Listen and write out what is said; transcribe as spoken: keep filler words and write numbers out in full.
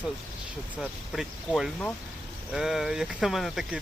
Що це прикольно. Е, як на мене, такий.